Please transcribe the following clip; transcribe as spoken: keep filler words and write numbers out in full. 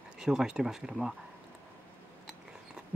紹介してますけども。